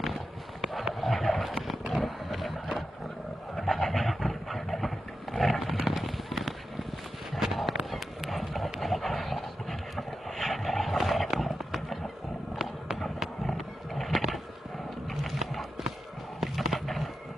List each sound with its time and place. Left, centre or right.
0.0 s clip-clop: centre
0.9 s a sound: centre
7.3 s run: centre
7.9 s clip-clop: centre
8.8 s dog: centre
12.9 s roaring cats: centre
13.6 s a sound: centre
16.3 s skateboard: centre